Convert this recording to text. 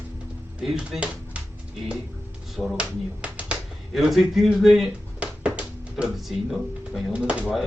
Тиждень і 40 днів. І оцей тиждень традиційно ми його називаємо.